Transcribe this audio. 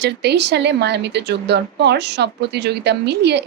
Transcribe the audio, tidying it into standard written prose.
2023 সালে মায়ামিতে যোগ দেওয়ার পর সব প্রতিযোগিতা মিলিয়ে।